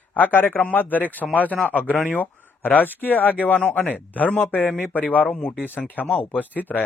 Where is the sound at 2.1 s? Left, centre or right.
Left.